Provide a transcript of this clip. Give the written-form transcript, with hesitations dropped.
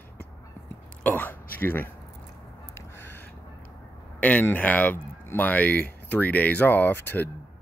Oh, excuse me. And have my 3 days off to